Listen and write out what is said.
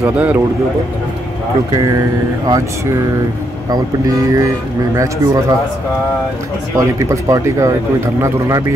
ज़्यादा है रोड के ऊपर, क्योंकि आज रावलपिंडी में मैच भी हो रहा था और ये पीपल्स पार्टी का कोई धरना धुरना भी।